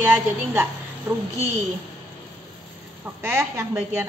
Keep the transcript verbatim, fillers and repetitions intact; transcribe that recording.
Ya, jadi nggak rugi. Oke, yang bagian